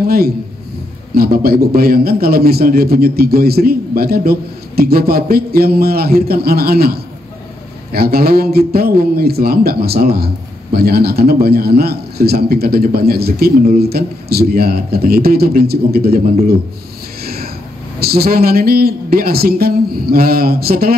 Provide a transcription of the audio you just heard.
Lain. Nah, Bapak Ibu bayangkan kalau misalnya dia punya tiga istri, berarti ada tiga pabrik yang melahirkan anak-anak. Ya, kalau wong kita, wong Islam tidak masalah banyak anak, karena banyak anak di samping katanya banyak rezeki menurunkan zuriat katanya. Itu prinsip wong kita zaman dulu. Susunan ini diasingkan setelah.